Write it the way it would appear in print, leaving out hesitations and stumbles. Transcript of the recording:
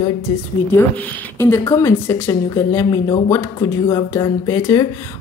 This video. In the comment section, you can let me know what could you have done better.